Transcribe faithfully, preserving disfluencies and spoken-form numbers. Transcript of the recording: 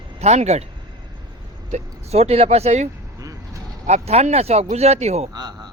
થાનગઢ તો ચોટીલા પાસે આવ્યું. આપ થાનના છો, આપ ગુજરાતી હો? હા હા.